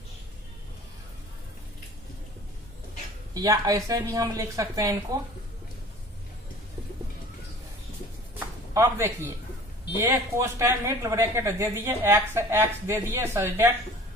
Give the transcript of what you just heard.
या ऐसे भी हम लिख सकते हैं इनको। अब देखिए ये कोष्ठ है, मिडल ब्रैकेट दे दिए, एक्स एक्स दे दिए, सच that.